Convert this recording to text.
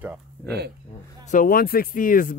Yeah. So 160 is